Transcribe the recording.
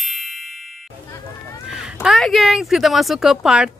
Hai gengs, kita masuk ke part